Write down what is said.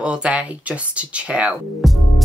All day just to chill.